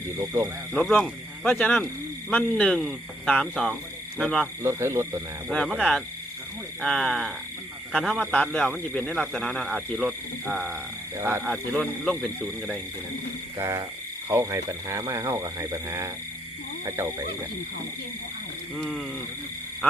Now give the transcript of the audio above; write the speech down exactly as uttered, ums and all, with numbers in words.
สิลบลง ลบลง เพราะฉะนั้นมันหนึ่งสามสองนั่นวะ ลดเคยลดตัวหนา เออมันก็อ่าการถ้ามาตัดแล้วมันจะเป็นในลักษณะนั้นอาจจะลดอ่าอาอาจจะลดลงเป็นศูนย์ก็ได้จริงๆนะ ก็เขาให้ปัญหามาเฮาก็ให้ปัญหาเขาเจ้าไปคือกัน อืม